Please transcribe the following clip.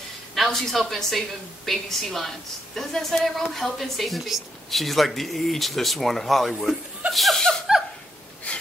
Now she's helping saving baby sea lions. Does that say that wrong? Helping saving baby. She's like the ageless one of Hollywood.